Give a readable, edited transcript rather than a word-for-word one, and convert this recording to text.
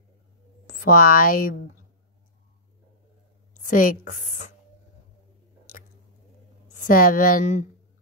5, 6, 7.